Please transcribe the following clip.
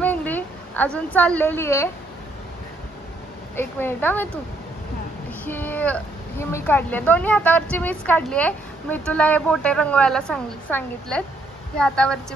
मेहंदी अजून चाललेली आहे. एक मिनिट हा मी तू ही ही मी काढली आहे, दोन्ही हातावरची मीच काढली आहे. मी तुला हे बोटे रंगवायला सांगितलेत. ही हातावरची.